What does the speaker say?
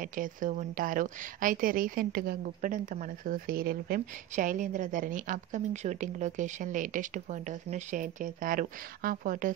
చేస్తూ ఉంటారు. అయితే రీసెంట్గా Guppedantha Manasu serial fame Shailendra Dharani upcoming shooting location latest ఫొటోస్ను share చేశారు. ఆ ఫొటోస్.